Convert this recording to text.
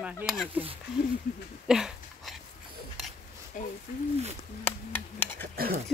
Imagínate.